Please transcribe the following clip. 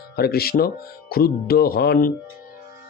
হরে কৃষ্ণ। ক্রুদ্ধ হন।